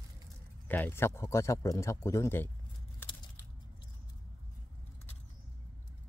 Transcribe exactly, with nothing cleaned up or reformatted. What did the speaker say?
Cày sóc có sóc lụm sóc của chú anh chị.